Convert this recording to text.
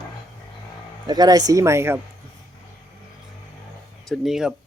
แล้วก็ได้สีใหม่ครับ ชุดนี้ครับ